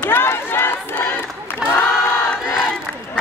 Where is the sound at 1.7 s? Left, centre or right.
Left.